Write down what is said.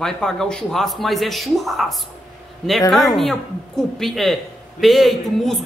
Vai pagar o churrasco, mas é churrasco. Não é carninha, cupi, peito, musgo.